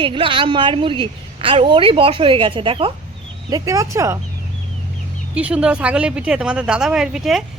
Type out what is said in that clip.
এগুলো আমার মুরগি, আর ওরই বশ হয়ে গেছে। দেখো, দেখতে পাচ্ছ কি সুন্দর ছাগলের পিঠে, তোমাদের দাদা ভাইয়ের পিঠে।